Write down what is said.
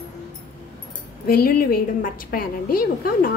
వెల్లుల్లి వేయడం మర్చిపోయానండి. ఒక